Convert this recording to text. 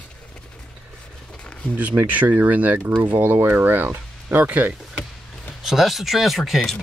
You just make sure you're in that groove all the way around. Okay, so that's the transfer case.